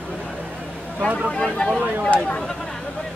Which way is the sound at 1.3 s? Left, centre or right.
Centre.